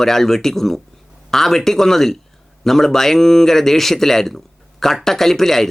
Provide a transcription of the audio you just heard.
ഒരാൾ വെട്ടിക്കൊന്നു. ആ വെട്ടിക്കൊന്നതിൽ നമ്മൾ ഭയങ്കര ദേഷ്യത്തിലായിരുന്നു, കട്ടക്കലിപ്പിലായിരുന്നു.